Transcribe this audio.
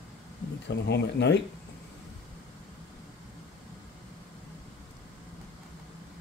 Coming home at night.